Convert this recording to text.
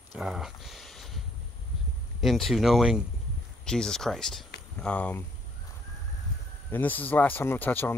Into knowing Jesus Christ. And this is the last time I'm going to touch on